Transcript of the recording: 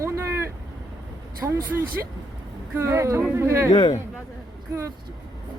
오늘 정순신 그 예. 그.